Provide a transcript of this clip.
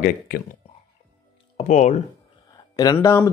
പകയ്ക്കുന്നു. അപ്പോൾ രണ്ടാമത്.